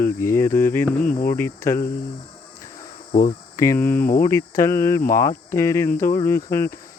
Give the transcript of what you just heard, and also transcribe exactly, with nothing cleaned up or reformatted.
ஏறுவின் முடித்தல் ஒப்பின் முடித்தல் மாட்டெறிந்தொழுகல்.